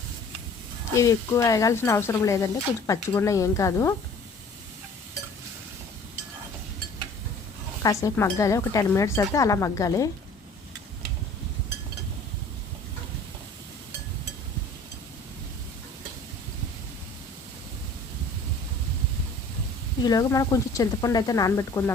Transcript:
ఇవి ఎక్కువ వేగాల్సిన అవసరం లేదండి, కొంచెం పచ్చిగున్నా ఏం కాదు. కాసేపు మగ్గాలి, ఒక 10 మినిట్స్ అయితే అలా మగ్గాలి. ఈలోగా మనం కొంచెం చింతపండు అయితే నానబెట్టుకుందాం.